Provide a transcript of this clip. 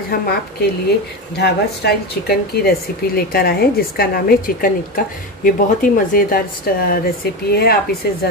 हम आपके लिए ढाबा स्टाइल चिकन की रेसिपी लेकर आए हैं जिसका नाम है चिकन टिक्का। ये बहुत ही मज़ेदार रेसिपी है। आप इसे